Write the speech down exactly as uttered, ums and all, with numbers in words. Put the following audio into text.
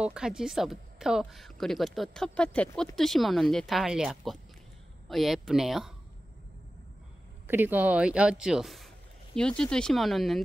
가지서부터 그리고 또 텃밭에 꽃도 심어놓는데 다알리아 꽃 어, 예쁘네요. 그리고 여주, 유주도 심어놓는데.